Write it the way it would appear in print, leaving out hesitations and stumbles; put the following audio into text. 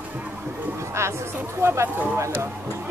Ah, ce sont trois bateaux alors.